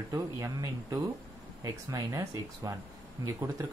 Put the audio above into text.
To m into x minus x1. இங்கே கொடுத்துருக்க.